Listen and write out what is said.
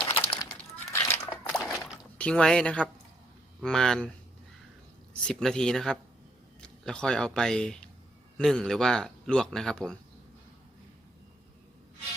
ทิ้งไว้นะครับ ประมาณ 10 นาทีนะครับ แล้วค่อยเอาไป นึ่งหรือว่าลวกนะครับผม